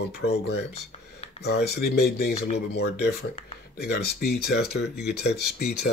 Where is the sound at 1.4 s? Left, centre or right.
Left.